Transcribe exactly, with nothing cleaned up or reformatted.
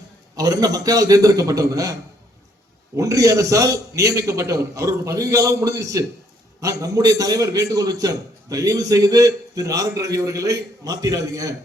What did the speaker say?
அவர் என்ன மக்களால் தேர்ந்தெடுக்கப்பட்டவர்? ஒன்றிய அரசால் நியமிக்கப்பட்டவர். அவரோட பதவி காலம் முடிஞ்சிருச்சு. ஆனா, நம்முடைய தலைவர் வேண்டுகோள் வச்சார், தயவு செய்து திரு ஆர் என் ரவி அவர்களை மாத்திராதீங்க.